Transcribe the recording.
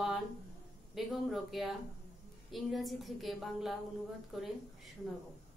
1 বেগম রোকেয়া ইংরাজি থেকে বাংলা অনুবাদ করে শোনাব।